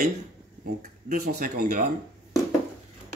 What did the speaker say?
Donc 250 grammes.